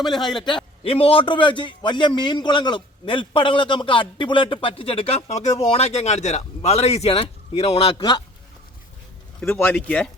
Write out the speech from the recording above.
Highlight. ഈ motor ഉപയോഗിച്ച് വലിയ മീൻ കുളങ്ങളും നെൽപ്പടങ്ങളൊക്കെ നമുക്ക് അടിപൊളിയായിട്ട് പറ്റിച്ചെടുക്കാം. നമുക്കിത് ഓണാക്കി ഞാൻ കാണിച്ചു തരാം. വളരെ ഈസിയാണ്. ഇങ്ങനെ ഓണാക്കുക, ഇത് വലിക്കുക.